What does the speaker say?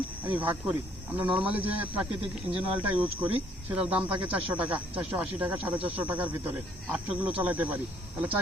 আমি ভাগ করি। আমরা নর্মালি যে প্রাকৃতিক ইঞ্জিন অয়েলটা ইউজ করি সেটার দাম থাকে 400 টাকা, 480 টাকা, 450 টাকার ভিতরে 800 কিলো চালাতে পারি। তাহলে।